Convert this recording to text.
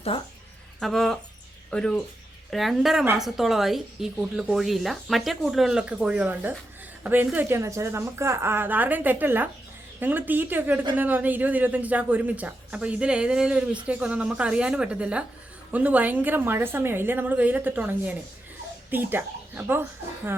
അപ്പോൾ ഒരു 2.5 മാസത്തോളമായി ഈ കൂട്ടിൽ കോഴിയില്ല. മറ്റേ കൂട്ടിലുകളിലൊക്കെ കോഴികളുണ്ട്. അപ്പോൾ എന്ത് പറ്റിയെന്ന് വെച്ചാൽ നമുക്ക് ആരുടെയും തെറ്റല്ല, ഞങ്ങൾ തീറ്റയൊക്കെ എടുക്കുന്നതെന്ന് പറഞ്ഞാൽ 20-25 ചാക്ക് ഒരുമിച്ചാണ്. അപ്പോൾ ഇതിലേതെങ്കിലും ഒരു മിസ്റ്റേക്ക് വന്നാൽ നമുക്കറിയാനും പറ്റത്തില്ല. ഒന്ന് ഭയങ്കര മഴ സമയം ഇല്ലേ, നമ്മൾ വെയിലത്തിട്ട് ഉണങ്ങിയേനെ തീറ്റ. അപ്പോൾ